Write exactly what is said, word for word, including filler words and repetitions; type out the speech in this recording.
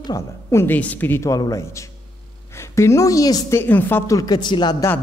Unde e spiritualul aici? Păi nu este în faptul că ți l-a dat.